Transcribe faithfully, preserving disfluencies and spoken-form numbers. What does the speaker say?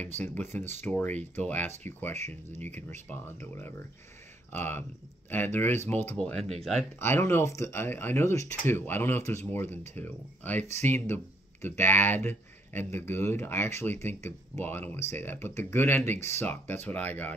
Within the story, they'll ask you questions and you can respond or whatever. Um, and there is multiple endings. I I don't know if the, I I know there's two. I don't know if there's more than two. I've seen the the bad and the good. I actually think the well, I don't want to say that, but the good ending sucked. That's what I got.